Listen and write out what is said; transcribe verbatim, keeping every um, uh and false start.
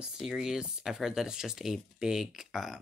Series. I've heard that it's just a big, uh,